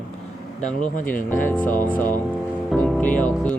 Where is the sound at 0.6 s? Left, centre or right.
Left.